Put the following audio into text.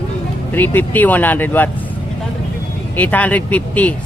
350, 100 watts. 850.